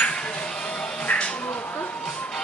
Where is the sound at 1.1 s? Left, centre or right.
Left.